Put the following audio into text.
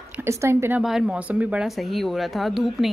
इस टाइम पे ना बाहर मौसम भी बड़ा सही हो रहा था, धूप नहीं।